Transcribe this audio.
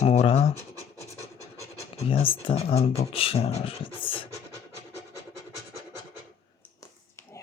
Chmura, gwiazda albo księżyc.